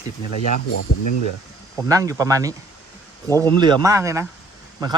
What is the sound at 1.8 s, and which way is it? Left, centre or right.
Speech, centre.